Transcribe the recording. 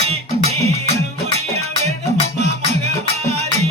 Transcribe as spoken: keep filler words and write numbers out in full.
நீ அருள் புரிய வேணும் அம்மா மகமாரி.